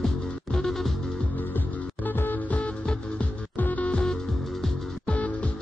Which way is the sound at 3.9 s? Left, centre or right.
Centre.